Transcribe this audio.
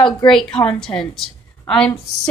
Great content. I'm